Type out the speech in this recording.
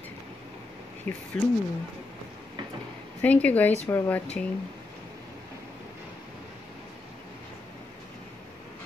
He flew. Thank you guys for watching.